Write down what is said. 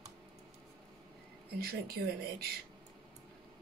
And shrink your image.